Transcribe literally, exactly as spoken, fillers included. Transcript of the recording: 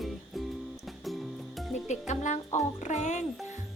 เด็กๆกำลังออกแรง